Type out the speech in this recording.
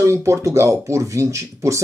Em Portugal por